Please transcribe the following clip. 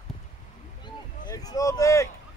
Jedź środek!